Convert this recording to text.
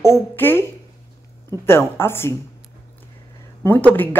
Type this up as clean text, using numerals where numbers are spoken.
Ok? Então, assim. Muito obrigada.